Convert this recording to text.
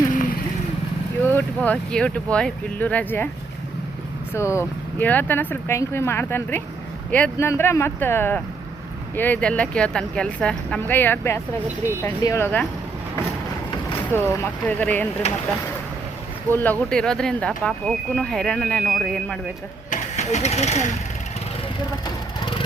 Cute boy, cute boy, Pillu Raja. So ಹೇಳತನ ಸ್ವಲ್ಪ ಕೈ ಕುಯ್ ಮಾಡ್ತಾನೆ ರೀ. ಎದ್ನಂದ್ರೆ ಮತ್ತು ಹೇಳಿದ್ದೆಲ್ಲ ಕೇಳ್ತಾನೆ ಕೆಲಸ. ನಮ್ಗೆ ಹೇಳಕ್ಕೆ ಬೇಸರ ಆಗುತ್ತೆ ರೀ ಥಂಡಿ ಒಳಗೆ. ಸೊ ಮಕ್ಳಿಗಾರ ಏನು ರೀ, ಮತ್ತು ಸ್ಕೂಲ್ ಲಗುಟ್ ಇರೋದ್ರಿಂದ ಪಾಪ ಅವಕ್ಕೂ ಹೈರಾಣನೇ ನೋಡ್ರಿ. ಏನು ಮಾಡ್ಬೇಕು, ಎಜುಕೇಷನ್.